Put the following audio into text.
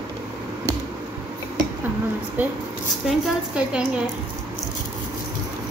अब हम इस पर स्प्रिंकल्स कर देंगे।